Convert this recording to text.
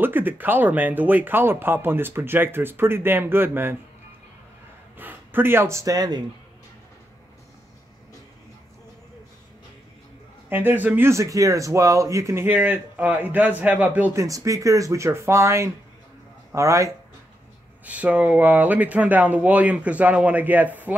Look at the color, man. The way color pop on this projector is pretty damn good, man. Pretty outstanding. And there's a music here as well. You can hear it. It does have a built-in speakers, which are fine. All right. So let me turn down the volume because I don't want to get